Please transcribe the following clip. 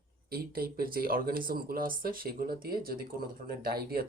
এই টাইপের যে অর্গানিজমগুলো আছে সেগুলো দিয়ে যদি কোনো ধরনের ডায়রিয়া।